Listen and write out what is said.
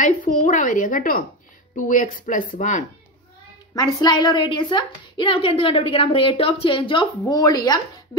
4 വരിക കേട്ടോ. 2x + 1. മനസ്സിലായല്ലോ റേഡിയസ്? ഇനി നമുക്ക് എന്ത് കണ്ടുപിടിക്കണം? Rate of change of volume.